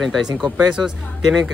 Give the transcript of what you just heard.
35 pesos. Tienen que